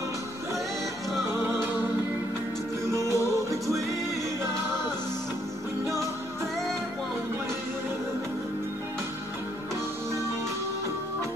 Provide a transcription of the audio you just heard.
They come to build a wall between us. We know they won't win.